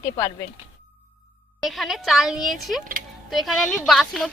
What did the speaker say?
পারবেন। এখানে চাল নিয়েছি, তো এখানে আমি বাসমতি।